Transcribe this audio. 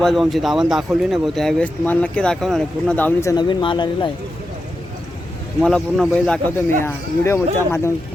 भाऊंची दावण दाखवली नाही भाऊ, त्यावेळेस तुम्हाला नक्की दाखवणार आहे. पूर्ण दावणीचा नवीन माल आलेला आहे. तुम्हाला पूर्ण बैल दाखवतो मी या व्हिडिओच्या माध्यमातून.